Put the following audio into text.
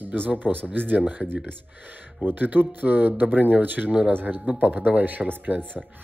Без вопросов, везде находились. Вот, и тут Добрыня в очередной раз говорит: ну, папа, давай еще раз прятаться.